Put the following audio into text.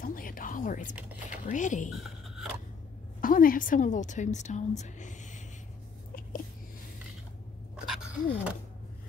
Only $1. It's pretty. Oh, and they have some little tombstones. Cool.